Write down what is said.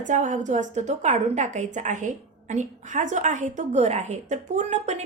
भाग जो असतो तो काढून टाकायचा आहे आणि हा जो आहे तो गर आहे. तर पूर्णपणे.